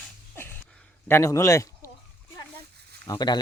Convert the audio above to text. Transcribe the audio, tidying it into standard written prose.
ดันไปฝั่งนู้นเลย เอาก็ดัน